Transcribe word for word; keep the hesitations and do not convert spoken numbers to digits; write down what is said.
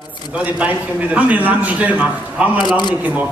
Da die Beinchen wieder Haben wir lang nicht gemacht. Haben wir lang nicht gemacht.